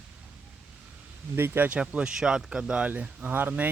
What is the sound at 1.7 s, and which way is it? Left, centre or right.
Speech, centre.